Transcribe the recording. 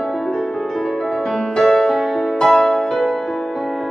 (no speech)